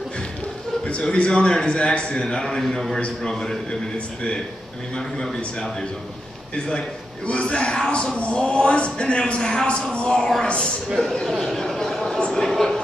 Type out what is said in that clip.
But so he's on there in his accent. I don't even know where he's from, but I mean, it's thick. I mean, he might be Southie or something. He's like, it was the House of Horrors, and then it was the House of Horrors. It's like,